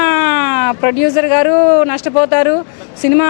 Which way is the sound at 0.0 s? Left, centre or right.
Centre.